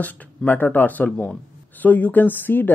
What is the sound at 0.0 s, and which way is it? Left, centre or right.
Speech, left.